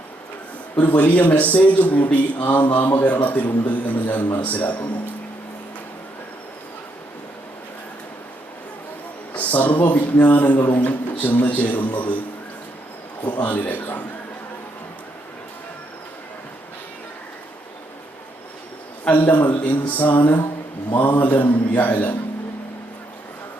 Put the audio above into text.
ഒരു വലിയ മെസ്സേജ് കൂടി ആ നാമകരണത്തിലുണ്ട് എന്ന് ഞാൻ മനസ്സിലാക്കുന്നു. സർവവിജ്ഞാനങ്ങളും ചെന്നു ചേരുന്നത് ഖുർആനിലേക്കാണ്. അല്ലമൽ ഇൻസാന മാലം യഅലം.